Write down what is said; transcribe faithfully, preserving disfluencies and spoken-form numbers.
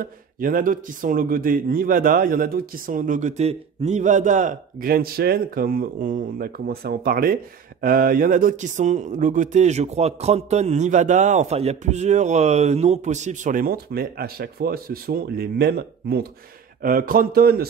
Il y en a d'autres qui sont logotées Nivada, il y en a d'autres qui sont logotées Nivada Grenchen, comme on a commencé à en parler. Euh, il y en a d'autres qui sont logotés, je crois, Cranton Nivada. Enfin, il y a plusieurs euh, noms possibles sur les montres, mais à chaque fois, ce sont les mêmes montres. Euh, Cranton.